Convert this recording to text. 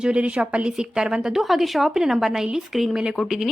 Jewellery ಶಾಪಲ್ಲಿ ಸಿಗ್ತಾ ಇರುವಂಥದ್ದು. ಹಾಗೆ ಶಾಪಿನ ನಂಬರ್ನ ಇಲ್ಲಿ ಸ್ಕ್ರೀನ್ ಮೇಲೆ ಕೊಟ್ಟಿದ್ದೀನಿ.